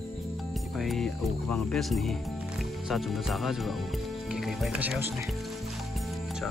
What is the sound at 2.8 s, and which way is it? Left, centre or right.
Speech, centre.